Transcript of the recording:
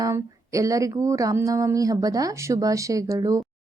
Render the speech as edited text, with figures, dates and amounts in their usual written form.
ಎಲ್ಲರಿಗೂ ರಾಮನವಮಿ ಹಬ್ಬದ ಶುಭಾಶಯಗಳು.